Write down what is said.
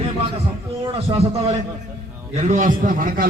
ಭಾಗ ಸಂಪೂರ್ಣ ಶ್ವಾಸ ತಗೊಳ್ಳಿ. ಎರಡು ಹಸ್ತ ಮೊಣಕಾಲು.